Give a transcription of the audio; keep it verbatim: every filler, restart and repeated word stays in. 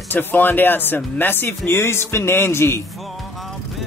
To find out some massive news for Nandji.